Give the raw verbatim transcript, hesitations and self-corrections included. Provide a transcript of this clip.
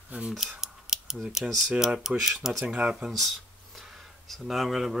And as you can see, I push, nothing happens. So now I'm gonna bring